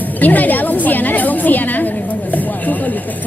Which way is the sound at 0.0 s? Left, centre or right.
Left.